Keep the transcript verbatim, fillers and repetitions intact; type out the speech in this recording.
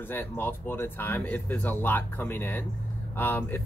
Present multiple at a time if there's a lot coming in. Um, if